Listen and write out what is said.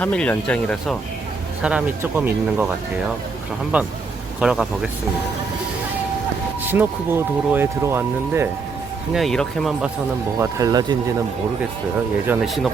3일 연장이라서 사람이 조금 있는 것 같아요. 그럼 한번 걸어가 보겠습니다. 신오쿠보 도로에 들어왔는데 그냥 이렇게만 봐서는 뭐가 달라진지는 모르겠어요. 예전에.